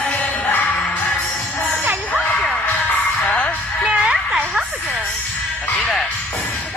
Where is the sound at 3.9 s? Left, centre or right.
Right.